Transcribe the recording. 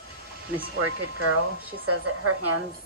Miss Orchid Girl, she says that her hands